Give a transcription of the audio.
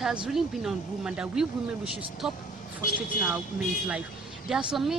Has really been on women that we women, we should stop frustrating our men's life. There are some men.